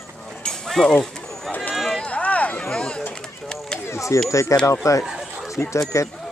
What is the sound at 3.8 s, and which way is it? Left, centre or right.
Speech, left.